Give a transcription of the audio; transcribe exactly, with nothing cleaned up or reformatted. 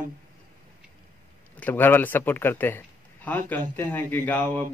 मतलब घर वाले सपोर्ट करते हैं? हाँ, कहते हैं कि गाओ अब।